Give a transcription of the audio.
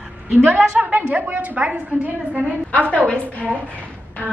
Yintoni laa shop bendiye kuyo to buy these containers kanene? After Westpac.